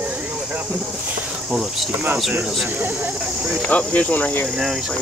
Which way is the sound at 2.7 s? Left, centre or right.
Right.